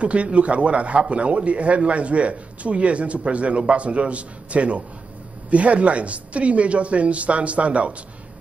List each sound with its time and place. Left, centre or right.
0.0 s a man's voice: right